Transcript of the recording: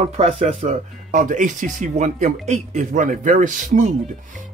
Processor of the HTC One M8 is running very smooth.